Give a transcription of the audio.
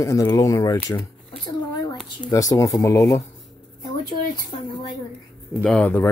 And the Alolan Raichu. What's the Alolan Raichu? That's the one from Alola. And which one is from the regular? The